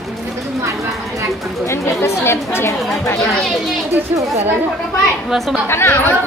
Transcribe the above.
એમ કે સ્નેપચેટમાં પાડી. શું કરે? વસુ. તને આવડતું.